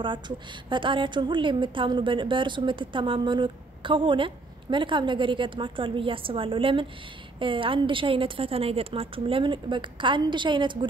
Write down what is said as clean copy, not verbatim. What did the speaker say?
ፈጣሪያችሁን ሁሌ የምታምኑ፣ በእርሱ የምትተማመኑ ከሆነ መልካም ነገር ይገጥማችኋል ብዬ አስባለሁ። ለምን 1000 አይነት ፈተና አይገጥማችሁም? ለምን ከ1000 አይነት ጉዳት